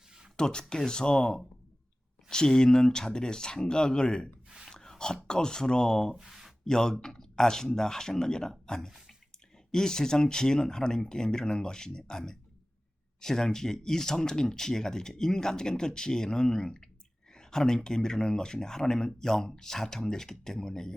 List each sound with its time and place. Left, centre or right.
0.3 s speech: centre
4.4 s a sound: centre
4.7 s speech: centre
6.1 s speech: centre
6.7 s speech: centre